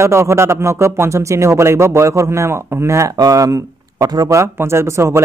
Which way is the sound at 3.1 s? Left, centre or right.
Right.